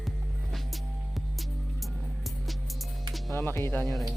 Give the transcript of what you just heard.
Para makita nyo rin.